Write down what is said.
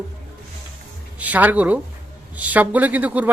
ষাঁড় গরু সবগুলো কিন্তু।